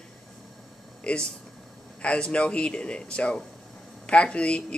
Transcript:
has no heat in it. So practically you